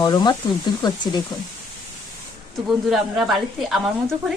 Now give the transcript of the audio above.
নরম আর তুলতুল করছে দেখুন। তো বন্ধুরা, আপনারা বাড়িতে আমার মতো করে।